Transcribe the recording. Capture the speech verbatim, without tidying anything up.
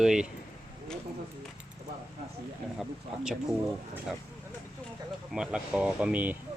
ย นะครับผักชะพูนะครับ มะละกอก็มี